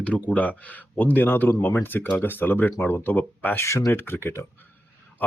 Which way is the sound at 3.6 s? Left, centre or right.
Left.